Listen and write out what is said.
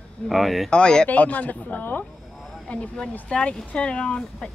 Oh yeah. Oh yeah. Beam on the floor, and when you start it, you turn it on, but